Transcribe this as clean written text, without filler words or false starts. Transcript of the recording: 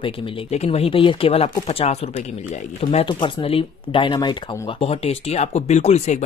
की मिलेगी, लेकिन वहीं पे ये केवल आपको 50 रुपए की मिल जाएगी। तो मैं तो पर्सनली डायनामाइट खाऊंगा, बहुत टेस्टी है, आपको बिल्कुल इसे एक बार।